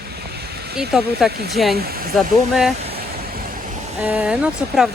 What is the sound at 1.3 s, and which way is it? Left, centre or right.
Speech, right.